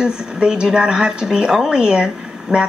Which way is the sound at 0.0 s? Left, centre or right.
Centre.